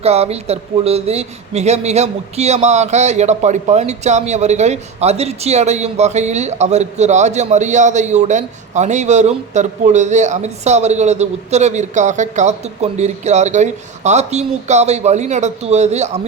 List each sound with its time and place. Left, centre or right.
0.0 s speech: right